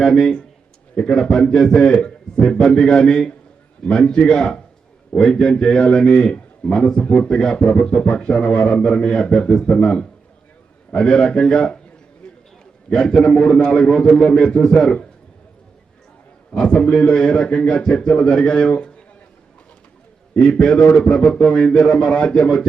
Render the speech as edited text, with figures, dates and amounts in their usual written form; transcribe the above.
కానీ ఇక్కడ పనిచేసే సిబ్బంది కానీ మంచిగా వైద్యం చేయాలని మనస్ఫూర్తిగా ప్రభుత్వ పక్షాన వారందరినీ అభ్యర్థిస్తున్నాను. అదే రకంగా గడిచిన 3-4 రోజుల్లో మీరు చూశారు అసెంబ్లీలో ఏ రకంగా చర్చలు జరిగాయో. ఈ పేదోడు ప్రభుత్వం ఇందిరమ్మ రాజ్యం వచ్చి.